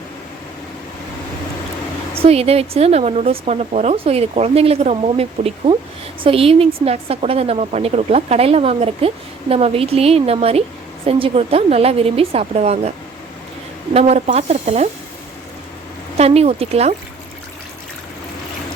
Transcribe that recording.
So இதை வச்சு தான் நம்ம நூடுல்ஸ் பண்ண போகிறோம். ஸோ இது குழந்தைங்களுக்கு ரொம்பவுமே பிடிக்கும். ஸோ ஈவினிங் ஸ்நாக்ஸாக கூட அதை நம்ம பண்ணி கொடுக்கலாம். கடையில் வாங்குறதுக்கு நம்ம வீட்லேயே இந்த மாதிரி செஞ்சு கொடுத்தா நல்லா விரும்பி சாப்பிடுவாங்க. நம்ம ஒரு பாத்திரத்தில் தண்ணி ஊற்றிக்கலாம்.